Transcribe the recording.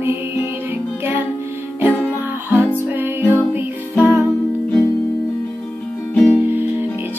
Meet again, in my heart's where you'll be found.